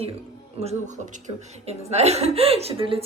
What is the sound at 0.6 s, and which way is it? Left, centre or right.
A woman's voice, right.